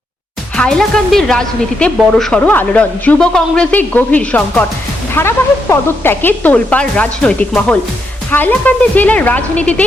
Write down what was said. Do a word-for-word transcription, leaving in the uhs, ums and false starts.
হাইলাকান্দির রাজনীতিতে বড়সড় আলোড়ন, যুব কংগ্রেসে গভীর সংকট, ধারাবাহিক পদত্যাগে তোলপাড় রাজনৈতিক মহল। হাইলাকান্দি জেলার রাজনীতিতে।